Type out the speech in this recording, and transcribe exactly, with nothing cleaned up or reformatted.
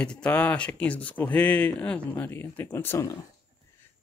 De taxa, quinze dos correios. Ah, Maria, não tem condição não.